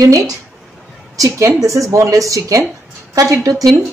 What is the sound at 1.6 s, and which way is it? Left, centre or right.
A woman's voice, right.